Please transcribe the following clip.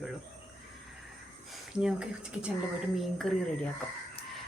ഇനി നമുക്ക് കിച്ചണിൽ പോയിട്ട് മീൻ കറി റെഡിയാക്കാം.